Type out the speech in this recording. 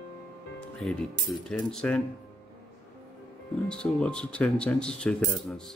82 10 cent. Still lots of 10 cents. It's 2006.